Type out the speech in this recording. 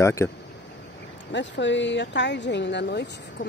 Mas foi à tarde ainda, à noite ficou.